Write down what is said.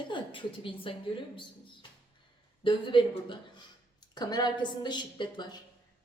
Ne kadar kötü bir insan, görüyor musunuz? Dövdü beni burada. Kamera arkasında şiddet var.